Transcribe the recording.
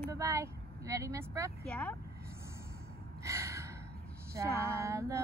Bye-bye. You ready, Miss Brooke? Yeah. Shalom.